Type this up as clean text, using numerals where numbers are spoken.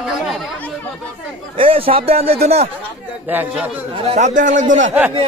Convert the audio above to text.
এ সাপ দেখান যাইতো না, সাপ দেখান লাগতো না।